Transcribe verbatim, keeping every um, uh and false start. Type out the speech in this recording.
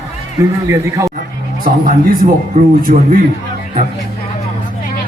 รุ่นนักเรียนที่เข้าครับ สองพันยี่สิบหก ครูชวนวิ่งครับ